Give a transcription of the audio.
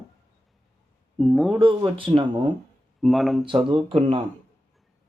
3వ వచనము మనం చదువుకున్నాం.